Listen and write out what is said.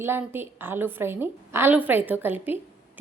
ఇలాంటి ఆలూ ఫ్రైని ఆలూ ఫ్రైతో కలిపి.